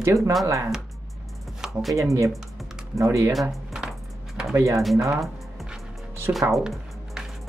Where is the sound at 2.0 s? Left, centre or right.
Right.